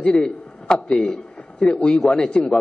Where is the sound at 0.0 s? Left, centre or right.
Left.